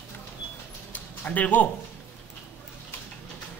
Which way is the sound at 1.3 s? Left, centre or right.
Left.